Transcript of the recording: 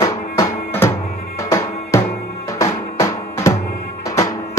(no speech)